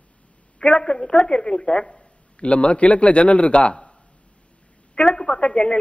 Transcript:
கிழக்கு கிழக்கு இருக்குங்க சார். இல்லம்மா, கிழக்குல ஜன்னல் இருக்கா? கிழக்கு பக்கம் ஜன்னல்.